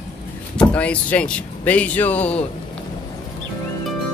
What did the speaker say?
Então é isso, gente. Beijo!